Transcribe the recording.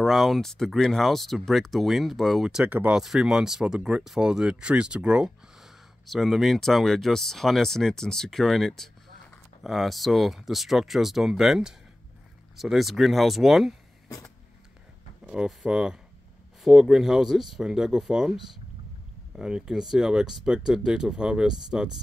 Around the greenhouse to break the wind, but it will take about 3 months for the trees to grow. So in the meantime, we are just harnessing it and securing it so the structures don't bend. So this is greenhouse one of 4 greenhouses for Ndego Farms, and you can see our expected date of harvest starts